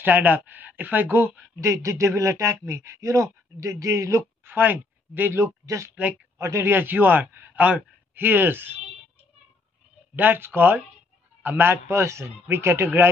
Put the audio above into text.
Stand up. If I go, they will attack me. You know, they look fine. They look just like ordinary as you are, or he is. That's called a mad person. We categorize.